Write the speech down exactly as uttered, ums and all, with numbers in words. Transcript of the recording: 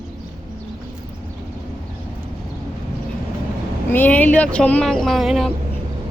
มีให้เลือกชมมากมายนะครับ